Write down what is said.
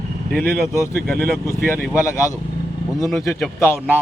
ఢిల్లీలో దోస్తి గల్లీలో కుస్తీ అని ఇవాళ కాదు, ముందు నుంచే చెప్తా ఉన్నాం.